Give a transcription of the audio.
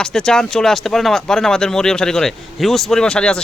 আসতে চান চলে আসতে পারেন আমাদের মরিয়ম শাড়ি করে। হিউজ পরিমাণ শাড়ি আছে।